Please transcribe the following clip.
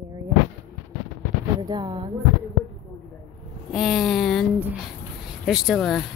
Area for the dogs. And there's still a